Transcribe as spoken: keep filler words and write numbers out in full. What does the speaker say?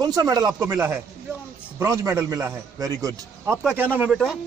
कौन सा मेडल आपको मिला है? Bronze. Bronze medal मिला है, वेरी गुड। आपका क्या नाम है बेटा?